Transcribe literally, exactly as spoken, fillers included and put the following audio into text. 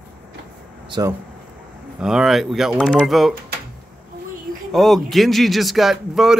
So, all right, we got one more vote. Oh, wait, you can Oh, Gingy just got voted.